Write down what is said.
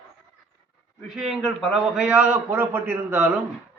விஷயங்கள் பல வகையாக கூறப்பட்டிருந்தாலும்.